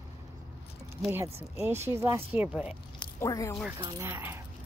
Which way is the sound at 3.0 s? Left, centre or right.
Centre.